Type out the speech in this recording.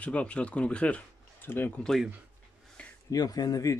شباب، ان شاء الله تكونوا بخير، ان شاء الله يومكم طيب. اليوم في عندنا فيديو.